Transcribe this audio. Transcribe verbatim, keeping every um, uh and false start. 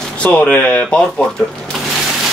So ஒரு power board.